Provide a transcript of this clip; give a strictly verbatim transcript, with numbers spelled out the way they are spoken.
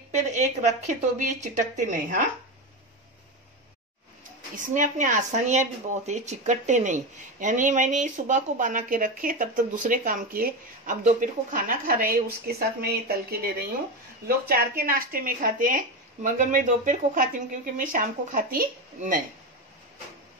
फिर एक रखे तो भी ये चिटकते नहीं। हाँ, इसमें अपनी आसानियाँ भी बहुत है, चिकटते नहीं। यानी मैंने सुबह को बना के रखे, तब तक दूसरे काम किए, अब दोपहर को खाना खा रहे हैं, उसके साथ मैं ये तल के ले रही हूँ। लोग चार के नाश्ते में खाते हैं, मगर मैं दोपहर को खाती हूँ क्योंकि मैं शाम को खाती नहीं।